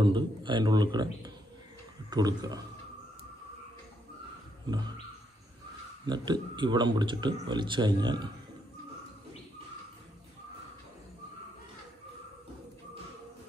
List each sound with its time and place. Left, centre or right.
0.0 s a man's voice: centre
4.6 s a man's voice: centre
6.0 s a man's voice: centre